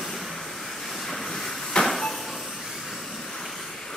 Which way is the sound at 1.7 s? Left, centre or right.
Left.